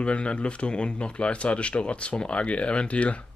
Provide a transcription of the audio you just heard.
Wellenentlüftung und noch gleichzeitig der Rotz vom AGR-Ventil.